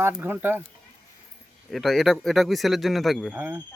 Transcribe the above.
8 ঘন্টা। এটা এটা এটা কি সেলের জন্য থাকবে? হ্যাঁ।